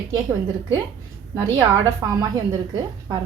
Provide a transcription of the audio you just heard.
கெட்டியாகி வந்திருக்கு. நிறைய ஆடை ஃபார்ம் ஆகி வந்திருக்கு பாருங்கள்.